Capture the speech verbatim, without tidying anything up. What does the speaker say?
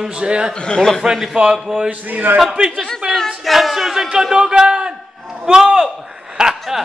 Here, all the Friendly Fire boys, and Peter Spence and Susan Cadogan. Whoa!